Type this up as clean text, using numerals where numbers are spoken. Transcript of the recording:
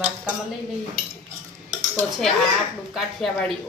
વાટકામાં લઈ લઈએ. તો છે આ આપણું કાઠિયાવાડી.